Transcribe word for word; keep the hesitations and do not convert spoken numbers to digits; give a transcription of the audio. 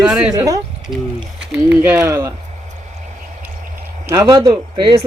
ఇంకా నవ్వద్దు ఫేస్.